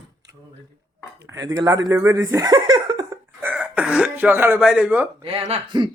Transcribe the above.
এদিকে লাঠি লেবে বেরিয়েছে, সকালে বাইরে। না।